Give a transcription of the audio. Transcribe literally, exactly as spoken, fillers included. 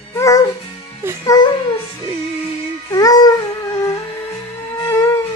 Sleep.